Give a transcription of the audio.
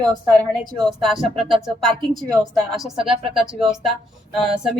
व्यवस्था, राहण्याची व्यवस्था, अशा प्रकारचं पार्किंगची व्यवस्था, अशा सगळ्या प्रकारची व्यवस्था समिती.